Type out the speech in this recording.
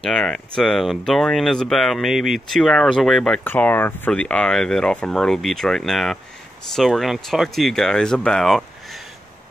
Alright, so Dorian is about maybe 2 hours away by car for the eye of it off of Myrtle Beach right now. So we're going to talk to you guys about